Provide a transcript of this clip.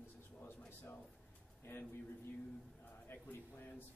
as well as myself, and we reviewed equity plans.